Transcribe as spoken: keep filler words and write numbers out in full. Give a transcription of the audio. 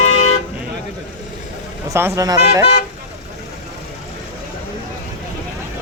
ఒక సంవత్సరంన్నర అంటే.